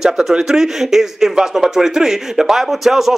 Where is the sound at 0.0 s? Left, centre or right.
Centre.